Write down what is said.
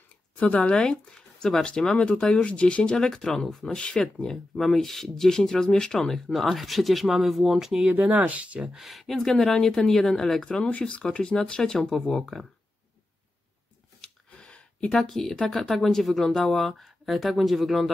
Co dalej? Zobaczcie, mamy tutaj już 10 elektronów. No świetnie, mamy 10 rozmieszczonych, no ale przecież mamy włącznie 11, więc generalnie ten jeden elektron musi wskoczyć na trzecią powłokę. I tak będzie wyglądał.